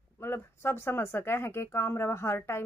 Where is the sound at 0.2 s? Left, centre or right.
Left.